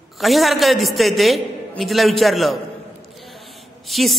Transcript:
कशासारखं दिसतंय ते? मी तिला विचारलं. शी.